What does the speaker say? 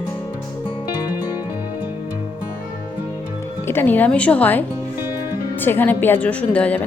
এটা নিরামিষও হয়, সেখানে পেঁয়াজ রসুন দেওয়া যাবে।